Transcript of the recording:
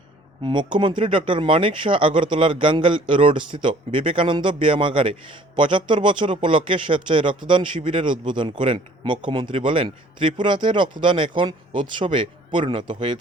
মুখ্যমন্ত্রী ডক্টর মানিক শাহ আগরতলার গাঙ্গাল রোড স্থিত বিবেকানন্দ ব্যায়ামাগারে 75 বছর উপলক্ষে স্বেচ্ছায় রক্তদান শিবিরের উদ্বোধন করেন। মুখ্যমন্ত্রী বলেন, ত্রিপুরাতে রক্তদান এখন উৎসবে পরিণত হয়েছে।